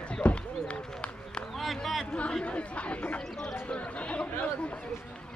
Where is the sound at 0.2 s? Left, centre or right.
Left.